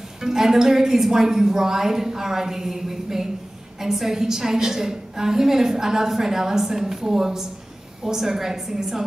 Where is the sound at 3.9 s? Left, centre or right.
Centre.